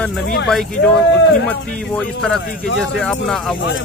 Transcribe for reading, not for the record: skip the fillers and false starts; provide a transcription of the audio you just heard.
नवीद भाई की जो कीमत थी वो इस तरह थी कि जैसे अपना वो।